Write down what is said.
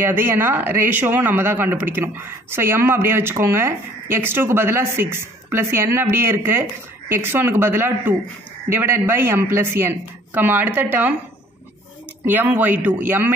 ஏன்னா ரேஷியோவும் நம்ம தான் கண்டுபிடிக்கணும். ஸோ எம் அப்படியே வச்சுக்கோங்க. எக்ஸ் டூக்கு பதிலாக 6 ப்ளஸ் என் அப்படியே இருக்குது. எக்ஸ் ஒனுக்கு பதிலாக 2 divided by m plus n comma அடுத்த term M Y two M.